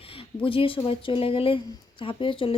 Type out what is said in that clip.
বুঝিয়ে সবাই চলে গেলে ঝাঁপিয়ে চলে।